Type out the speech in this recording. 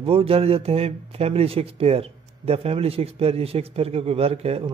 वो जाने जाते हैं family Shakespeare, the family Shakespeare, ये शेक्सपियर का कोई वर्क है।